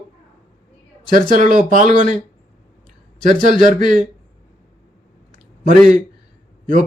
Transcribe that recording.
చర్చలలో పాల్గొని చర్చలు జరిపి మరి.